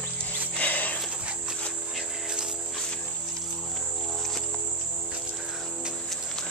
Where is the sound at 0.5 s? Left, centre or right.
Left.